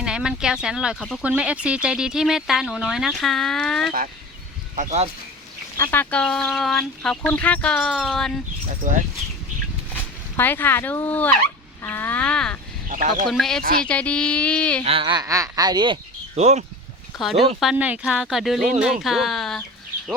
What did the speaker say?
ไหนมันแก้วแสนอร่อยขอบพระคุณแม่ FC ใจดีที่เมตตาหนูน้อยนะคะ ปากปากก่อน อาปากก่อนขอบคุณค่ะก่อน ไปสวย ขอให้ขาด้วย ขอบคุณแม่ FC ใจดี ดีสูง ขอดูฟันหน่อยค่ะ ขอดูลิ้นหน่อยค่ะ